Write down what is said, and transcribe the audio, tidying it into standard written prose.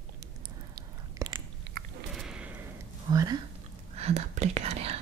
Ok. Ora ad applicare.